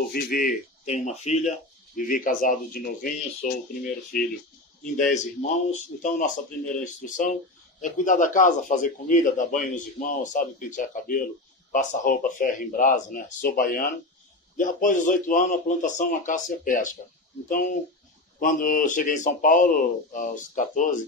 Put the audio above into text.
Vivi, tenho uma filha, vivi casado de novinho, sou o primeiro filho em 10 irmãos. Então, nossa primeira instrução é cuidar da casa, fazer comida, dar banho nos irmãos, sabe, pentear cabelo, passar roupa, ferro em brasa, né? Sou baiano. E após os 8 anos, a plantação, a caça e a pesca. Então, quando eu cheguei em São Paulo, aos 14,